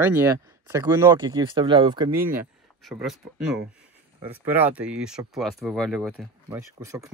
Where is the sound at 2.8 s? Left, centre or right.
Centre.